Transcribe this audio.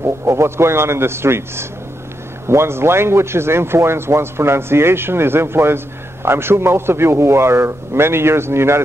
Of what's going on in the streets. One's language is influenced, one's pronunciation is influenced. I'm sure most of you who are many years in the United